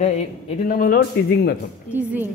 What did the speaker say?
এটির নাম হলো teasing method. Teasing.